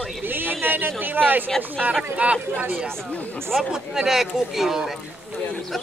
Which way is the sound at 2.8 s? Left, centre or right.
Centre.